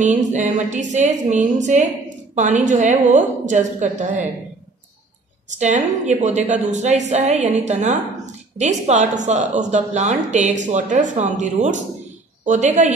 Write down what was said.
मट्टी से, ज़मीन से पानी जो है वो जज्ब करता है। स्टेम ये पौधे का दूसरा हिस्सा है यानी तना। This part of the plant takes water from the roots. पौधे का।